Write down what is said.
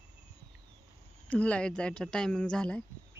Light जायचा timing झालाय.